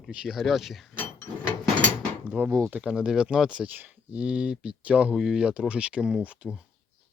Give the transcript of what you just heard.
Ключі гарячі. Два болтика на 19 і підтягую я трошечки муфту.